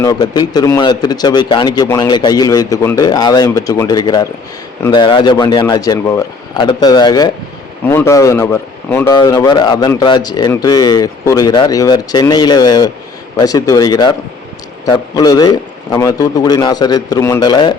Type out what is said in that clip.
நோக்கத்தில் திருச்சபை காணிக்கை பணங்களை கையில் வைத்து கொண்டு ஆதாயம் பெற்று கொண்டிருக்கிறார் இந்த ராஜபாண்டி அண்ணாச்சி என்பவர். அடுத்ததாக மூன்றாவது நபர் அதன்ராஜ் என்று கூறுகிறார். இவர் சென்னையில் வசித்து வருகிறார். தற்பொழுது நம்ம தூத்துக்குடி நாசரேத் திருமண்டல